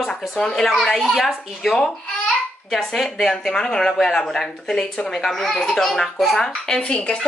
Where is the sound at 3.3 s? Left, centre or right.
Centre.